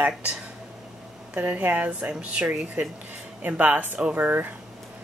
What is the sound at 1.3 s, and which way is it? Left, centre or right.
Speech, right.